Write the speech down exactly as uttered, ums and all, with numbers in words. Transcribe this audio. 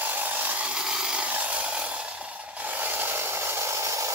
(no speech)